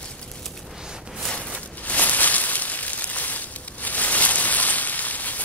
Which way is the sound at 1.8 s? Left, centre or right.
Left.